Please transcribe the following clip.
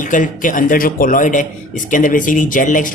के अंदर जो कोलॉइड है इसके अंदर basically gel like.